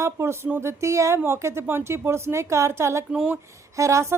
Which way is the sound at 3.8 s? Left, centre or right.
Right.